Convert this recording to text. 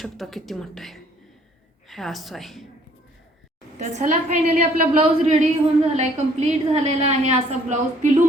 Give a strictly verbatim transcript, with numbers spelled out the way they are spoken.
शकता किती मोठा आहे. हे असं आहे. तर चला, फायनली आपला ब्लाऊज रेडी होऊन झालाय, कम्प्लीट झालेला आहे असा ब्लाऊज पिलू.